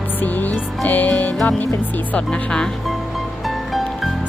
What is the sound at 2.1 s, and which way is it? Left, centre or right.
Music, centre.